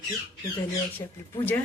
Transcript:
ही झाली अशी आपली पूजा.